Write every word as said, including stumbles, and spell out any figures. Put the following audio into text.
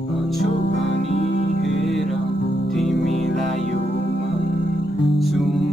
भन्छु भनी हेर तिमीलाई यो मन।